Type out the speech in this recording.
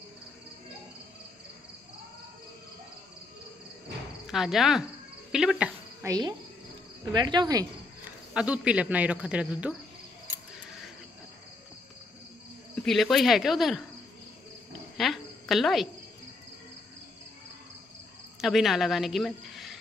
आजा, पी ले बेटा, आइए तो बैठ जाओ। है आ दूध पी ले अपना, ये रखा तेरा दूध पी ले। कोई है क्या उधर? है कल आई अभी ना लगाने की मैं।